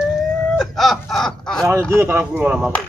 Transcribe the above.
Ya ji kara ku ŋɔna ma.